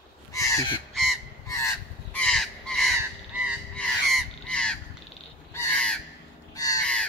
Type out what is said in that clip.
(no speech)